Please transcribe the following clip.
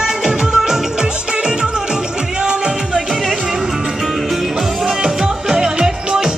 Bulurum, düşlerin olurum, rüyalarına girerim. Afraya tafraya hep boş.